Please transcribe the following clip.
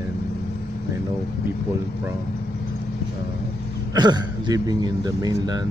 And I know people from living in the mainland.